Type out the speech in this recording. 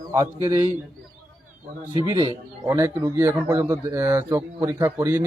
আজকের এই শিবিরে অনেক রুগী এখন পর্যন্ত চোখ পরীক্ষা করিয়ে।